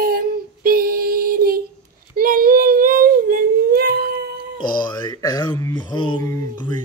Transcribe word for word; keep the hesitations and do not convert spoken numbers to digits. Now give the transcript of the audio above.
Billy, la la la la la. I am hungry.